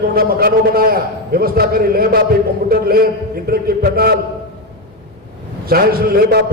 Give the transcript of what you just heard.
મકાનો બનાવ્યા, વ્યવસ્થા કરી, લેબ આપી, computer lab, interactive panel, science lab આપી.